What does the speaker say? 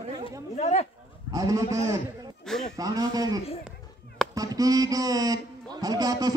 अगली गेंद सामने होगी, पटकी गेंद हल्के हाथों।